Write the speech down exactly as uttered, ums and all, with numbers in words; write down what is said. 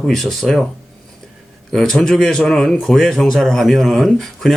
있었어요. 그 천주교에서는 고해성사를 하면은 그냥.